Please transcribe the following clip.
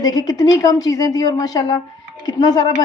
देखिए कितनी कम चीज़ें थी और माशाल्लाह कितना सारा।